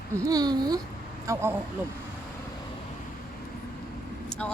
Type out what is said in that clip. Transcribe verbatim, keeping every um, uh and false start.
อื้อหือเอาเอาเอาลม